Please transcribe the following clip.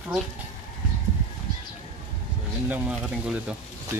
Fruit. So yun lang mga katingkol ito. Ito.